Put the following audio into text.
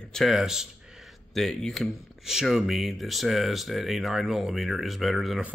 test that you can show me that says that a 9mm is better than a